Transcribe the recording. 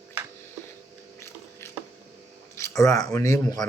เอาล่ะวันนี้ผมขอ